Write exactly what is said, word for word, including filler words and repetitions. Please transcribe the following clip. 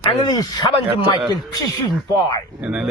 English Sabanji Michael fishing boy.